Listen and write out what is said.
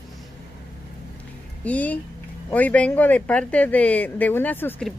Y hoy vengo de parte de una suscriptora.